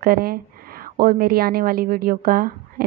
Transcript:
करें और मेरी आने वाली वीडियो का।